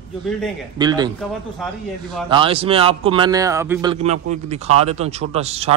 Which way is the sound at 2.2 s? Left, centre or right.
Centre.